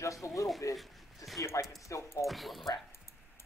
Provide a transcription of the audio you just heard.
Just a little bit to see if I can still fall through a crack.